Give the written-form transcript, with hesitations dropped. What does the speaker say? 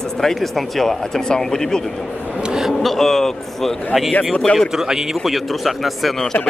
Строительством тела, а тем самым бодибилдингом. Ну, они не выходят в трусах на сцену, чтобы